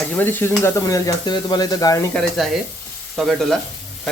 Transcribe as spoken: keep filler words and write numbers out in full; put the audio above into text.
भाजीमध्ये शिजून जातं म्हणून याला जास्त वेळ तुम्हाला इथं गाळणी करायचं आहे टोमॅटोला.